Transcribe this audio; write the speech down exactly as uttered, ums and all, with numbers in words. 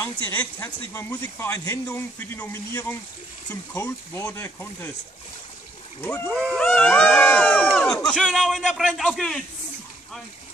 Danken Sie recht herzlich beim Musikverein Hendungen für die Nominierung zum Cold Water Contest. Gut. Schönau in der brennt, auf geht's!